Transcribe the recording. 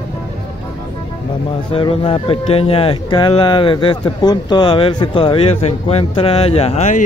Vamos a hacer una pequeña escala desde este punto a ver si todavía se encuentra Yajaira.